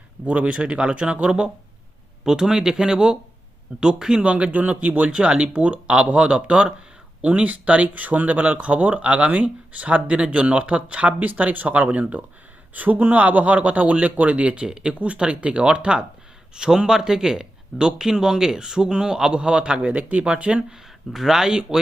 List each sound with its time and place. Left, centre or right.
0.3 s speech: right
4.2 s speech: right
21.1 s speech: centre